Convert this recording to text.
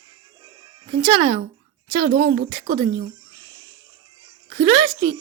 괜찮아요. 제가 너무 못했거든요. 그럴 수도.